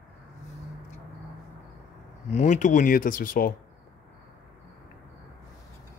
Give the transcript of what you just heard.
Muito bonitas, pessoal.